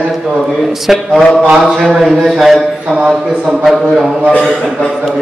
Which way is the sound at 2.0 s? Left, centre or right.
Centre.